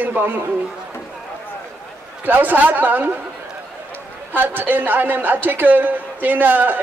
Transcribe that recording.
Bomben. Klaus Hartmann hat in einem Artikel, den er